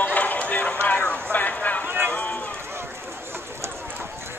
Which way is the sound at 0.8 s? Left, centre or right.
Left.